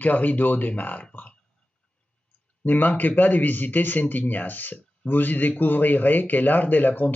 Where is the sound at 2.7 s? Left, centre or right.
Left.